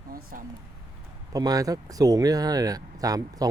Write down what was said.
ประมาณสักสูงนี่เท่าไหร่เนี่ย3 2